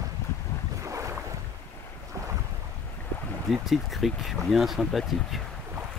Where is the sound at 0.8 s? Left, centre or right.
Right.